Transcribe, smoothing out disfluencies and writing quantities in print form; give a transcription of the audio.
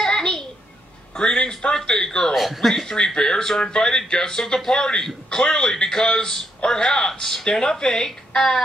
Me. Greetings, birthday girl. We three bears are invited guests of the party. Clearly, because our hats. They're not fake.